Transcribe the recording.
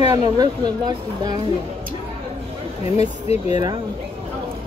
Have no restaurant like this down here in Mississippi at all.